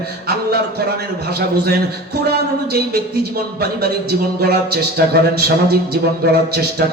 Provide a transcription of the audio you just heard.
আল্লাহর কোরআনের ভাষা বুঝেন, কোরআন অনুযায়ী ব্যক্তি জীবন, পারিবারিক জীবন গড়ার চেষ্টা করেন, সামাজিক জীবন গড়ার চেষ্টা।